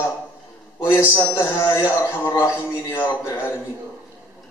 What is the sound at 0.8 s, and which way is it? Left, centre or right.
Speech, left.